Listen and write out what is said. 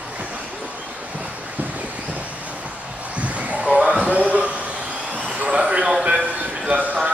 Encore 20 secondes. Toujours la 1 en tête, suivi de la 5.